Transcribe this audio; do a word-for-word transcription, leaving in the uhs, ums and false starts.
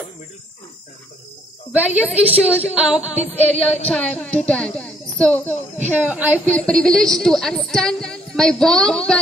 Various issues of this area time to time. So here I feel privileged to extend my warm.